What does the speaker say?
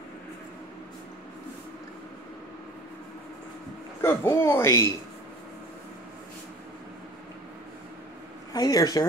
Good boy. Hi there, sir.